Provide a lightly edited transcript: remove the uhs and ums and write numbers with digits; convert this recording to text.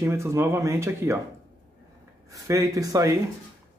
Novamente aqui, ó. Feito isso aí,